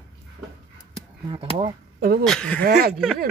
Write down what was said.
Ma ta ho. He, gi.